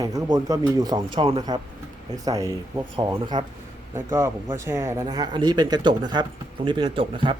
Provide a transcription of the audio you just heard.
งข้างบนก็มีอยู่ 2 ช่องนะครับไว้ใส่พวกของนะครับ แล้วก็ผมก็แช่แล้วนะฮะอันนี้เป็นกระจกนะครับ ตรงนี้เป็นกระจกนะครับ